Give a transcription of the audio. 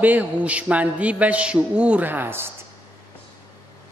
هوشمندی و شعور هست.